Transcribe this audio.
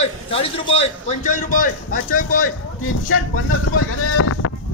40 रुपये, 45 रुपये, 800 रुपये, 350 रुपये गणेश.